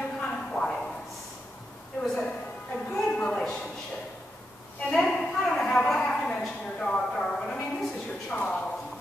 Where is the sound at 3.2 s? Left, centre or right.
Centre.